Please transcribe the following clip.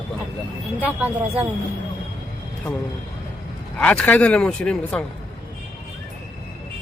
आणि 10-15 जणांनी. थांबा, थांबा. आज काय झालं मावशी, नेमकं सांगा.